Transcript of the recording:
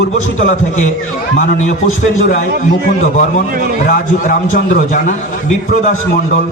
পূর্ব শীতলা থেকে মাননীয় পুষ্পেন্দু রায়, মুকুন্দ বর্মন, রামচন্দ্র জানা, বিপ্রদাস মণ্ডল,